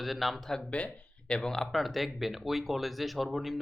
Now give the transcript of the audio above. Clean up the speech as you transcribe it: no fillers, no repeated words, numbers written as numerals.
নাম থাকবে এবং আপনারা দেখবেন ওই কলেজে সর্বনিম্ন।